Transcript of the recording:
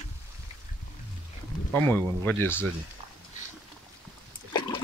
Помой вон в воде сзади.